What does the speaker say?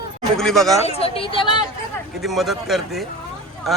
मुगली बघा किती मदत करते.